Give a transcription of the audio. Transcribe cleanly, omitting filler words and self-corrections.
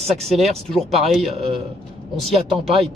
S'accélère, c'est toujours pareil, on s'y attend pas. Et